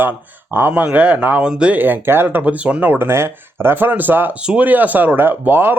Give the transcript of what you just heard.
ஆமாங்க, நான் வந்து என் கேரக்டரை பற்றி சொன்ன உடனே ரெஃபரன்ஸாக சூர்யா சாரோட வார.